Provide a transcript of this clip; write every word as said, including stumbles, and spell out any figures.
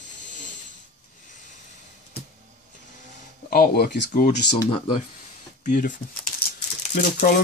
The artwork is gorgeous on that though. Beautiful. Middle column.